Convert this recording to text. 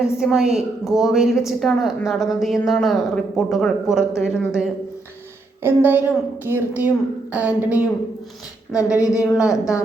രഹസ്യമായി ഗോവയിൽ വെച്ചിട്ടാണ് നടന്നത് എന്നാണ് റിപ്പോർട്ടുകൾ പുറത്തു വരുന്നത്. എന്തായാലും കീർത്തിയും ആന്റണിയും നല്ല രീതിയിലുള്ള.